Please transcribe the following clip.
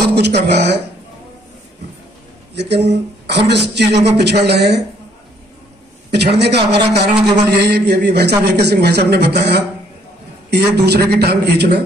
बहुत कुछ कर रहा है, लेकिन हम इस चीजों को पिछड़ रहे हैं। पिछड़ने का हमारा कारण केवल यही है कि अभी भाई साहब AK Singh भाई साहब ने बताया कि एक दूसरे की टांग खींचना।